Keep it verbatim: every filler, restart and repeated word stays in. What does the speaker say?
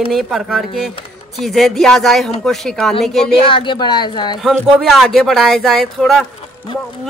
नई प्रकार के चीजें दिया जाए हमको सिखाने के लिए, आगे बढ़ाया जाए, हमको भी आगे बढ़ाया जाए थोड़ा।